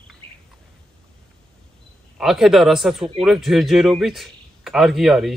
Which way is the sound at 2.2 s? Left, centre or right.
Centre.